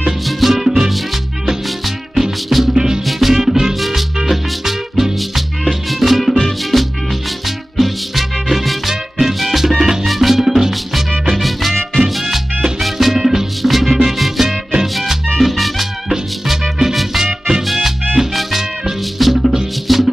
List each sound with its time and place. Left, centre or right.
0.3 s music: centre
17.2 s music: centre